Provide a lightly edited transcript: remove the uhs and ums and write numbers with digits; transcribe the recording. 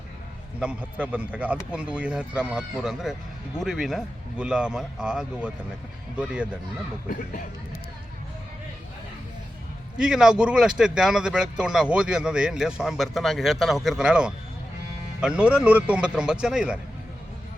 ನಮ್ಮ ಹತ್ರ ಬಂದಾಗ ಅದಕ್ಕೊಂದು ಏನು ಹೇಳ್ತಾರೆ ಮಹಾತ್ಮರು ಅಂದರೆ, ಗುರುವಿನ ಗುಲಾಮ ಆಗುವ ತನಕ ದೊರೆಯದಣ್ಣ ಮುಕುತಿ. ಈಗ ನಾವು ಗುರುಗಳಷ್ಟೇ ಜ್ಞಾನದ ಬೆಳಕು ತೊಗೊಂಡು ನಾವು ಹೋದ್ವಿ ಅಂತಂದ್ರೆ, ಏನ್ಲೇ ಸ್ವಾಮಿ ಬರ್ತಾನೆ, ಹಂಗೆ ಹೇಳ್ತಾನೆ, ಹೋಗಿರ್ತಾನೆ ಹೇಳವ. 199 ಜನ ಇದ್ದಾರೆ.